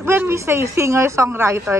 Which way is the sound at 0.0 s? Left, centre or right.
Centre.